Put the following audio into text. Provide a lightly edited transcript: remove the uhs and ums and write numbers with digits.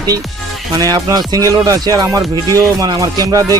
মানে আপনার single road আছে। আর আমার ভিডিও মানে আমার ক্যামেরা।